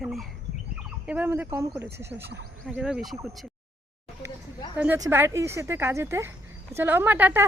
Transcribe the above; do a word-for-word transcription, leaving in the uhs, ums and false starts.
এখানে এবার আমাদের কম করেছে শসা, আগেরবার বেশি করছে। তখন যাচ্ছে বাইরে সেতে কাজেতে। চলো মা, টাটা।